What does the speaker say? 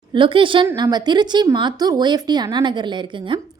Location நம்ம Trichy Mathur OFT அண்ணா நகரில் இருக்குங்க.